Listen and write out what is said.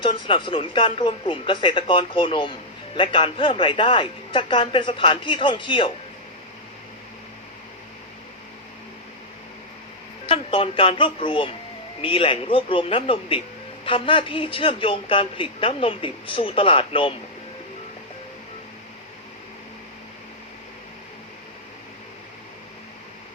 จนสนับสนุนการรวมกลุ่มเกษตรกรโคนม และการเพิ่มรายได้จากการเป็นสถานที่ท่องเที่ยว ขั้นตอนการรวบรวม มีแหล่งรวบรวมน้ำนมดิบทำหน้าที่เชื่อมโยงการผลิตน้ำนมดิบสู่ตลาดนม